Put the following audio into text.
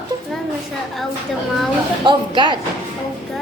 Of the mouth of God. Of God.